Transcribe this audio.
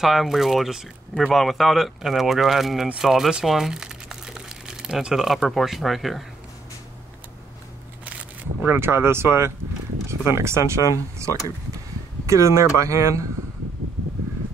Time we will just move on without it, and then we'll go ahead and install this one into the upper portion right here. We're going to try this way, just with an extension, so I can get it in there by hand.